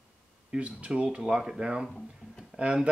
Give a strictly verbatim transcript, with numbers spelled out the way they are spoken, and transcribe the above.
Use the tool to lock it down. And